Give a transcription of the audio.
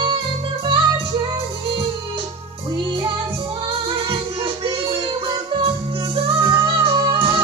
End of our journey, we as one can be with the sun.